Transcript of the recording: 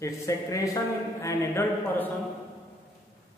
Its secretion in an adult person.